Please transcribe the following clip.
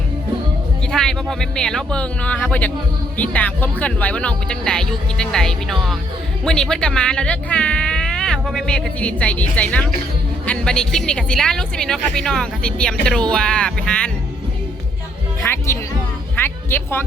สิถ่ายพ่อๆ แม่ๆ ลาวเบิ่งเนาะค่ะ เพิ่นอยากติดตามความเคลื่อนไหวว่าน้องเป็นจังใด อยู่กินจังใดพี่น้อง มื้อนี้เพิ่นก็มาแล้วเด้อค่ะ พ่อแม่ๆ ก็สิดีใจดีใจนำ อันบัดนี้คลิปนี้ก็สิลาลงส่ำนี้เนาะค่ะพี่น้อง ก็สิเตรียมตัวไปหากิน หาเก็บของ